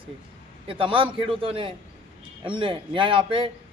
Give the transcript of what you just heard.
છે. એ તમામ ખેડૂતોને એમને ન્યાય આપે.